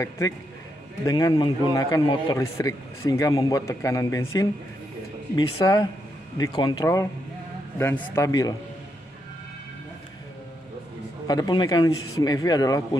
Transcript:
Elektrik dengan menggunakan motor listrik sehingga membuat tekanan bensin bisa dikontrol dan stabil. Adapun mekanisme EFI adalah.